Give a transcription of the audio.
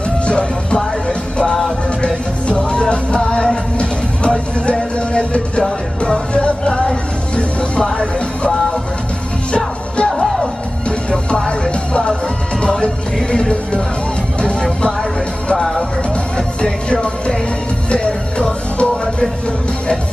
Show your pirate power and your soldier high. Hoist the sail and let the jolly Roger fly. Use your pirate power. Shout yo ho! With your pirate power, gonna clear the room. Use your pirate power and take your game. Set a course for adventure and